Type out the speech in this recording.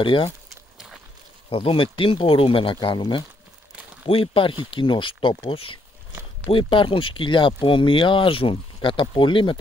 Θα δούμε τι μπορούμε να κάνουμε, πού υπάρχει κοινός τόπος, πού υπάρχουν σκυλιά που ομοιάζουν κατά πολύ με